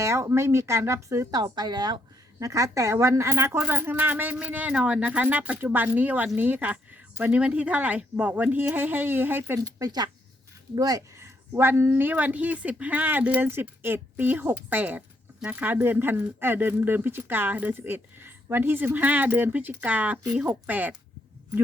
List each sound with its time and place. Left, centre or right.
0.0 s speech: right
1.4 s a woman's voice: right
2.4 s speech: right
9.6 s speech: right
11.2 s speech: right